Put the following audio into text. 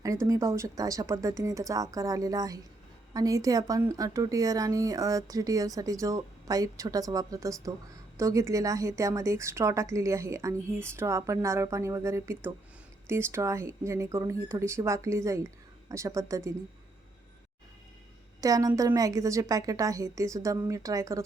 आणि तुम्ही पाहू शकता, अशा पद्धतीने त्याचा आकार आलेला आहे. आणि इथे आपण 2 टियर आणि 3 टियरसाठी जो पाईप छोटासा वापरत असतो तो घेतलेला आहे. त्यामध्ये एक स्ट्रॉ टाकलेली आहे आणि ही स्ट्रॉ आपण नारळ पाणी वगैरे पितो ती स्ट्रॉ आहे, जेणेकरून ही थोडीशी वाकली जाईल अशा पद्धतीने. त्यानंतर मॅगीचं जे पॅकेट आहे ते सुद्धा मी ट्राय करत.